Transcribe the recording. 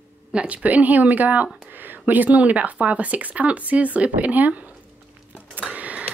We actually put in here when we go out, which is normally about 5 or 6 ounces that we put in here.